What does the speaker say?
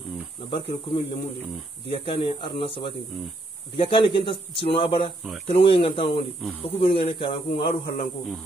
Na barke commune lemundi. Diga kane arna sabatindi. Diga kane kenta sirono abada. Telenŋo nganta noxondi. O ku benu gane karanku ŋa ado hallanko.